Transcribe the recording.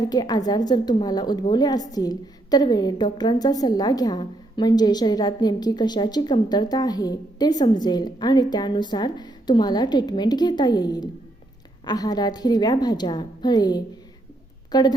सारखे आजार जर तुम्हाला उद्भवले असतील तर वेळेत डॉक्टरांचा सल्ला घ्या, म्हणजे शरीरात नेमकी कशाची कमतरता आहे ते समजेल आणि त्यानुसार तुम्हाला ट्रीटमेंट घेता येईल. आहारात हिरव्या भाज्या, फळे, कडधान्य.